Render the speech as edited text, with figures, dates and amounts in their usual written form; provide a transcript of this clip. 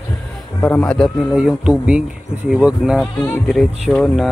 Para ma-adapt nila yung tubig kasi wag natin idiretso na.